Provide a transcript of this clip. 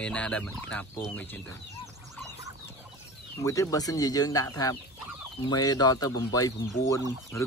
ណាដែលមិនក្រាបពងអីចឹងទៅ។ មួយទៀតបើសិនជាយើងដាក់ថាមេដល់ទៅ8 9ឬ